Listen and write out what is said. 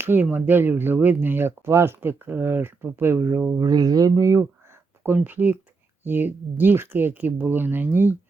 Цій моделі вже видно, як пластик вступив вже в резиною в конфлікт, і диски, які були на ній,